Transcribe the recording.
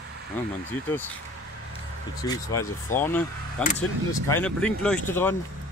Ja, man sieht es, beziehungsweise vorne, ganz hinten ist keine Blinkleuchte dran.